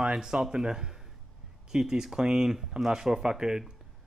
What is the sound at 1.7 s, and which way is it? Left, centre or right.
A man's voice, centre.